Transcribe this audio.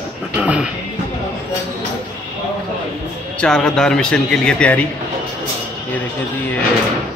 चार गद्दार मिशन के लिए तैयारी। ये देखें जी, ये।